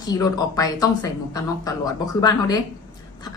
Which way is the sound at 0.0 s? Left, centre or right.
Centre.